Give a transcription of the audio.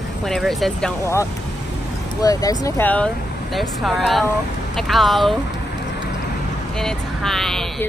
Whenever it says don't walk. Look, there's Nicole. There's Tara. Nicole. And it's hot.